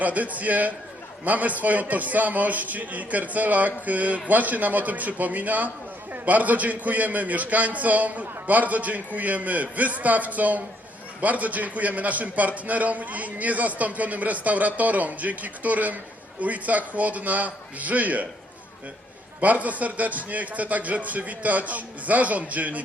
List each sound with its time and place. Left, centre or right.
0.0 s a man's voice: right
19.4 s a man's voice: right